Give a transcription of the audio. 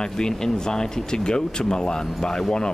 I've been invited to go to Milan by one of